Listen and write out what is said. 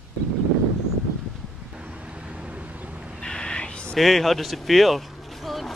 Nice. Hey, how does it feel? Good.